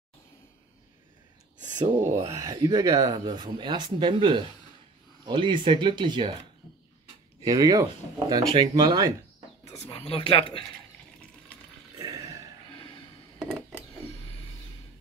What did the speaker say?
So, Übergabe vom ersten Bembel. Olli ist der Glückliche. Here we go. Dann schenk mal ein. Das machen wir doch glatt.